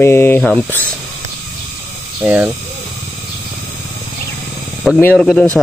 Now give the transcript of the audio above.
May humps. Ayan. Pag minor ko dun sa